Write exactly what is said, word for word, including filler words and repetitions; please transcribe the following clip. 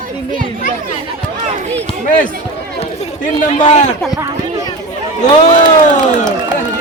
Miss. তিন নম্বর। গোল।